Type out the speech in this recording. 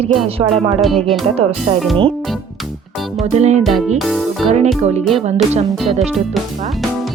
ಜೀರಿಗೆ ಹಶ್ವಾಳೆ ಮಾಡೋದು ಹೇಗೆ ಅಂತ ತೋರಿಸ್ತಾ ಇದ್ದೀನಿ. ಮೊದಲನೇದಾಗಿ ಒಗ್ಗರಣೆ ಕೌಲಿಗೆ 1 ಚಮಚದಷ್ಟು ತುಪ್ಪ.